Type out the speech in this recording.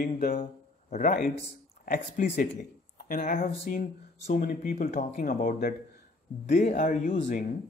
The writes explicitly. And I have seen so many people talking about that they are using